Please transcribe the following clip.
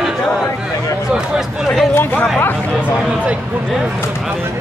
So first bullet hits, one back. So I'm gonna take one wound.